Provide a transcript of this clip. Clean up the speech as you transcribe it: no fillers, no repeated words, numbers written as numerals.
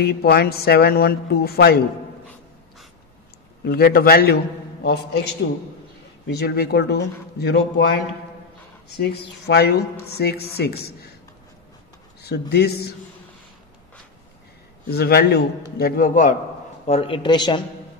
3.7125. We'll get a value of x2 which will be equal to 0.6566. So this is the value that we have got for iteration.